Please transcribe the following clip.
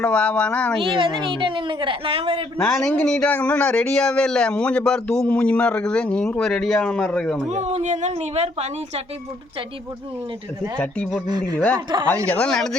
வா வானா. நீ வந்து நீட்டா நின்னுக்கிற, நான் வேற எப்படி? நான் எங்க நீட்டாகணும்? நான் ரெடியாகவே இல்லை. மூஞ்ச பாரு, தூக்கு மூஞ்சி மாதிரி இருக்குது. நீ எங்க போய் ரெடியான மாதிரி இருக்குது உனக்கு? மூஞ்சி இருந்தாலும் நீ வேற பனி சட்டை போட்டு சட்டி போட்டு நின்னுட்டு இருக்கிற. சட்டி போட்டு நின்றுக்கிறீ. அவங்க எதாவது நினைச்சு.